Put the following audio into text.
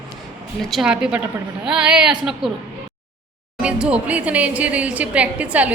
म्हणलं चहा पी पटापट पटा. ए, असं नको करू. मी झोपली इथे नाही, यांची रीलची प्रॅक्टिस चालू.